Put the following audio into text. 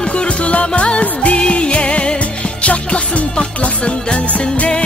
Kurtulamaz diye. Çatlasın patlasın dönsün de.